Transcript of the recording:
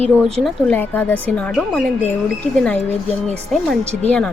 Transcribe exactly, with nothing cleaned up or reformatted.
ఈ రోజున తొలి ఏకాదశి నాడు మనం దేవుడికి ఇది నైవేద్యంగా ఇస్తే మంచిది అని.